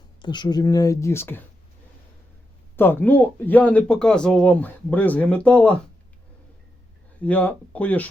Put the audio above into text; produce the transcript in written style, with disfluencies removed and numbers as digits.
Те, що рівняє диски. Так, ну я не показував вам бризги метала. Я кое-що.